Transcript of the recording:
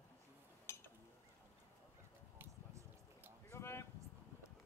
Dico bene.